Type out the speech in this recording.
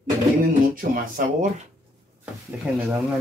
Y tienen mucho más sabor. Déjenme dar una